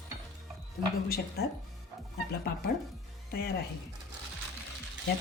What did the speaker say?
तुम्ही बघू शकता, आपला पापड तयार आहे. या.